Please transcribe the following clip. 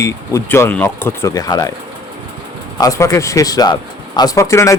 উজ্জ্বল নক্ষত্রকে হারায়। আসফাকের শেষ রাত। আসফাক ছিলেন।